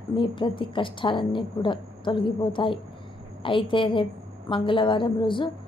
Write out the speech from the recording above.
మీ ప్రతి కష్టాలన్నీ కూడా తొలగిపోతాయి. అయితే రేపు మంగళవారం రోజు.